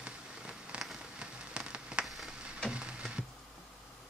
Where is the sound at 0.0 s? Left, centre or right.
Centre.